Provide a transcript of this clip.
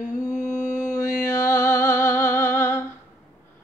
Hallelujah.